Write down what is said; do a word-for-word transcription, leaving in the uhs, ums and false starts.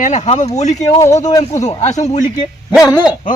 એને સામે બોલી કે એવો હોતો એમ કહું છું. આ શું બોલી કે? મોણ મો.